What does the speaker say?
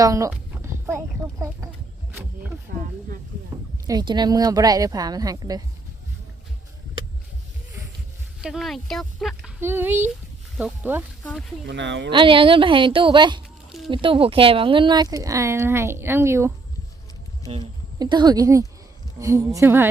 ลองดู ไปเข้าไปก็ เอ้ยจะได้เมื่อบ่ได้เด้อผามันหักเด้อ จังหน่อยตกเนาะ เฮ้ยตกตัว ก็พี่ มะนาว อันนี้เอาเงินไปให้ในตู้ไปในตู้ผูกแขนเอาเงินมาคือให้นั่งวิว นี่ ในตู้กินนี่ สบาย